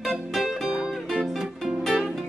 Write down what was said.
(no speech)